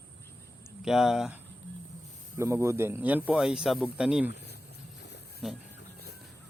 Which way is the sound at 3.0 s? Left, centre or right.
Right.